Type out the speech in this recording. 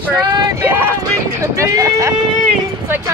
Try that we can be. It's like.